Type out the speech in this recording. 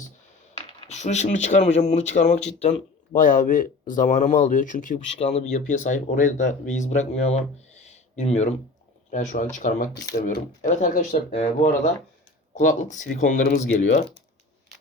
Şunu şimdi çıkarmayacağım. Bunu çıkarmak cidden bayağı bir zamanımı alıyor. Çünkü yapışkanlı bir yapıya sahip. Oraya da bir iz bırakmıyor ama bilmiyorum. Ben şu an çıkarmak istemiyorum. Evet arkadaşlar, bu arada kulaklık silikonlarımız geliyor.